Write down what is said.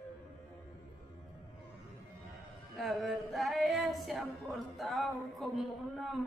La verdad, ella se ha portado como una